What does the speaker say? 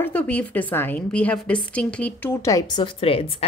For the weave design, we have distinctly two types of threads.